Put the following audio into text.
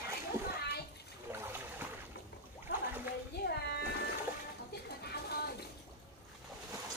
Có ai? Có bà gì với cậu Chính là cao thôi.